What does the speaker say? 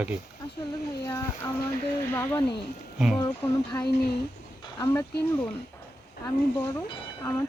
কি? আসলে ভাইয়া, আমাদের বাবা নেই, বড় কোনো ভাই নেই, আমরা তিন বোন, আমি বড়, আমার।